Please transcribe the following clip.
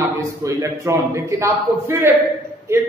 आवेश को इलेक्ट्रॉन। लेकिन आपको फिर एक